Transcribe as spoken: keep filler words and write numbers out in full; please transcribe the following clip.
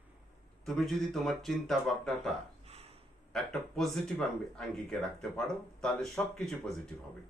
তুমি যদি তোমার চিন্তা ভাবনাটা একটা পজিটিভ আঙ্গিকে রাখতে পারো, তাহলে সব কিছু পজিটিভ হবে।